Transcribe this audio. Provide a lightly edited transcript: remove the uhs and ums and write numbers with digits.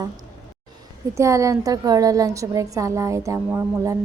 इथे आल्यानंतर कळलं लंच ब्रेक झाला आहे, त्यामुळे मुलांना.